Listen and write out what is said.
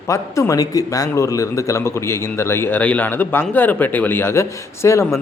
10 மணிக்கு பெங்களூரிலிருந்து கிளம்பக்கூடிய இந்த ரயிலானது பங்காரப்பேட்டை வழியாக சேலம் வந்து